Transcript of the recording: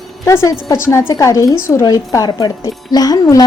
तसेच पचनाचे कार्यही सुरळीत पार पडते. लहान मुलांना.